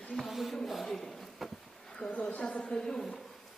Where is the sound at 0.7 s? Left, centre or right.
Centre.